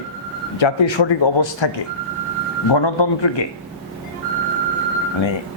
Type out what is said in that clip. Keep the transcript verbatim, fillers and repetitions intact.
জাতির সঠিক অবস্থাকে, গণতন্ত্রকে মানে।